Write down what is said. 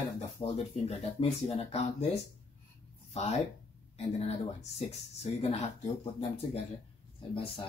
Of the folded finger. That means you're gonna count this 5 and then another one, 6. So you're gonna have to put them together side by side.